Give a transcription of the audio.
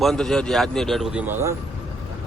બંધ છે હજી આજની ડેટ સુધીમાં. હા.